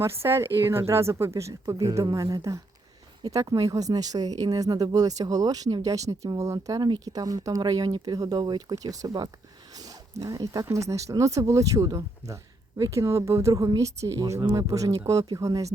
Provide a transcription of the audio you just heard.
Марсель, і він Покажи одразу побіг до Покажи його. мене. Да. І так ми його знайшли. І не знадобилося оголошення, вдячна тим волонтерам, які там на тому районі підгодовують котів, собак. Да, і так ми знайшли. Ну, це було чудо. Да. Викинули б в другому місці, і ми б уже Можливо, да. ніколи б його не знайшли.